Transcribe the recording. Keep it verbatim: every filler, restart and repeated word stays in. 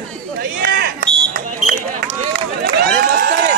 अरे मस्त रे.